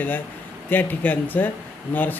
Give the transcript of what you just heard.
त्या ठिकाणचं नॉर्स.